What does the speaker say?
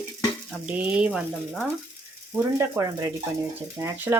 அப்படியே வந்தோம்னா உருண்டை குழம்பு ரெடி பண்ணி வச்சுருக்கேன். ஆக்சுவலாக.